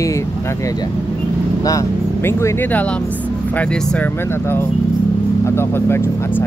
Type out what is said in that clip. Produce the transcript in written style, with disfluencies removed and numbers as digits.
Nanti aja. Nah, minggu ini dalam Friday Sermon atau khotbah Jumat.